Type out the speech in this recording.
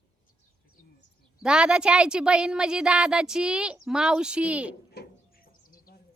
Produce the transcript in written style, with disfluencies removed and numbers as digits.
दादाची आईची बहीण म्हणजे दादाची मावशी.